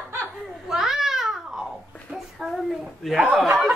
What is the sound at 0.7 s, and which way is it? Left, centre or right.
Babbling, centre.